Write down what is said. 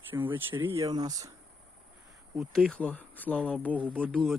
Чим вечеріє у нас, утихло, слава Богу, бо дуло.